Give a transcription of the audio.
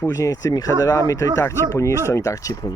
Później z tymi headerami to i tak ci poniszczą, i tak ci poniszczą.